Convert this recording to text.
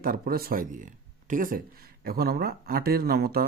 তারপরে 6 দিয়ে, ঠিক আছে। এখন আমরা 8-এর নামতা।